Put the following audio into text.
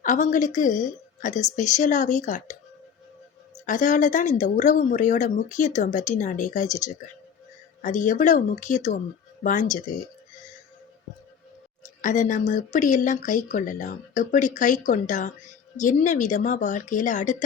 அவங்களுக்கு அதை ஸ்பெஷலாகவே காட்டும். அதால தான் இந்த உறவு முறையோட முக்கியத்துவம் பற்றி நான் காய்ச்சிட்ருக்கேன். அது எவ்வளவு முக்கியத்துவம் வாய்ஞ்சது, அதை நம்ம எப்படியெல்லாம் கை கொள்ளலாம், எப்படி கை கொண்டா என்ன விதமாக வாழ்க்கையில் அடுத்த.